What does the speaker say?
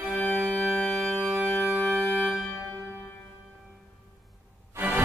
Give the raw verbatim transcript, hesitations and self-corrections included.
(no speech)